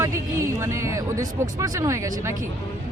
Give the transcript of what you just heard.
Party কি মানে ওদের স্পোক্স পারসন হয়ে গেছে নাকি?